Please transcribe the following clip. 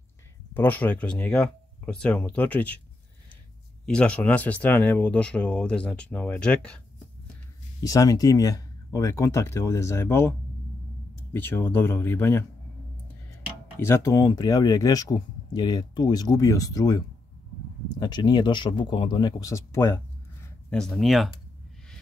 Prošlo je kroz njega, kroz ceo motorčić, izašlo na sve strane, evo došlo je ovde, znači na ovaj jack. I samim tim je ove kontakte ovde zajebalo. Biće ovo dobro gribanja. I zato on prijavljuje grešku jer je tu izgubio struju. Znači nije došlo bukvalno do nekog sad spoja, ne znam ni ja.